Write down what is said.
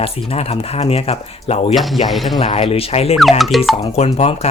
ซีน่าทำท่านี้กับเหล่ายักษ์ใหญ่ทั้งหลาย หรือใช้เล่นงานที2คนพร้อมกัน